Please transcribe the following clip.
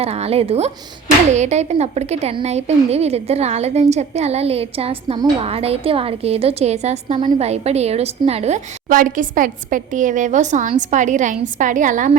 రాలేదు. ఇంకా లేట్ అయిపోయింది, అప్పటికే 10 అయిపోయింది. వీళ్ళిద్దరు రాలేదని చెప్పి అలా లేట్ చేస్తున్నాము. వాడైతే వాడికి ఏదో చేసేస్తున్నామని భయపడి ఏడుస్తున్నాడు. వాడికి స్పెట్స్ పెట్టి ఏవేవో సాంగ్స్ పాడి రైమ్స్ పాడి అలా.